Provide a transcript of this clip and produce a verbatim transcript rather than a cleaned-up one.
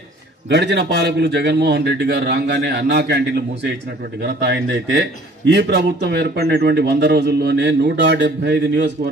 గడిచిన పాలకులు జగన్మోహన్ రెడ్డి గారు రాగానే అన్నా క్యాంటీన్లు మూసేయించినటువంటి ఘనత అయిందైతే, ఈ ప్రభుత్వం ఏర్పడినటువంటి వంద రోజుల్లోనే నూట డెబ్బై ఐదు నియోజకవర్గాలు.